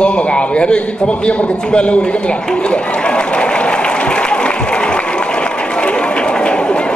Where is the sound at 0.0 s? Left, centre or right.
Left.